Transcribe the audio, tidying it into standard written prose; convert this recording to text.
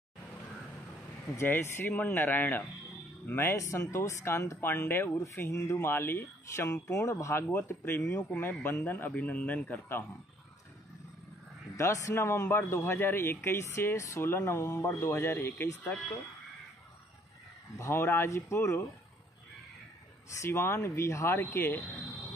जय श्रीमन नारायण। मैं संतोष कांत पांडे उर्फ हिंदू माली संपूर्ण भागवत प्रेमियों को मैं वंदन अभिनंदन करता हूँ। 10 नवंबर 2021 से 16 नवंबर 2021 तक भंवराजपुर सिवान बिहार के।